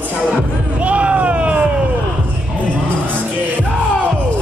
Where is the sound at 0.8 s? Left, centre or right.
Right.